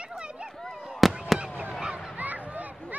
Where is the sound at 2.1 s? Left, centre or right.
Right.